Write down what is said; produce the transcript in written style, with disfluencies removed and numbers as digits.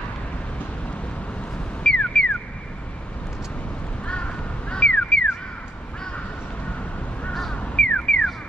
(no speech)